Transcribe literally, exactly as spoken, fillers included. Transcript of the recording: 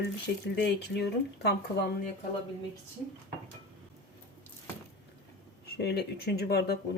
Bir şekilde ekliyorum tam kıvamını yakalayabilmek için. Şöyle üçüncü bardak un.